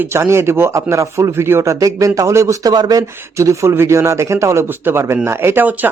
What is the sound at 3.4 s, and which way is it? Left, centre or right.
Speech, right.